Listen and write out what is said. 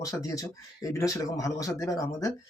দিয়েছো, এই ভিডিও সেরকম ভালোবাসা দেবে। আর আমাদের।